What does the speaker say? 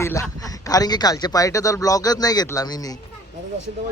कारण की खालच्या पायट्या तर ब्लॉकच नाही घेतला मी.